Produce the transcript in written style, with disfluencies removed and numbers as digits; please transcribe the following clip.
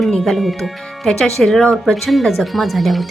निघालो होतो. त्याच्या शरीरावर प्रचंड जखमा झाल्या होत्या.